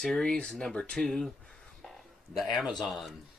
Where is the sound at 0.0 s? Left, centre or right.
Centre.